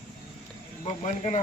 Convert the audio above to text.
બંધ.